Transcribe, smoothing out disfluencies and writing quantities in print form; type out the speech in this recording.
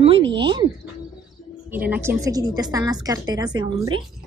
Muy bien. Miren, aquí enseguidita están las carteras de hombre.